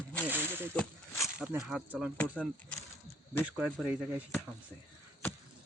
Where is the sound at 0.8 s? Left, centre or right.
Centre.